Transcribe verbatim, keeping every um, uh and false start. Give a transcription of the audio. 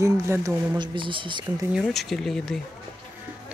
День для дома. Может быть, здесь есть контейнерочки для еды.